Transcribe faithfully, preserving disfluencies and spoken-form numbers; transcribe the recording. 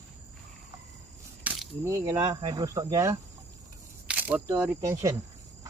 Ini ialah Hydrostop Gel Water Retention.